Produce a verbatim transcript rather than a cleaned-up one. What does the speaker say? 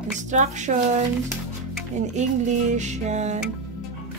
Instructions in English, yan.